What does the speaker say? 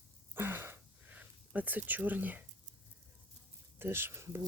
А це чорні теж були.